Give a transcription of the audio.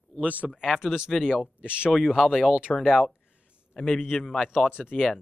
List them after this video to show you how they all turned out and maybe give you my thoughts at the end.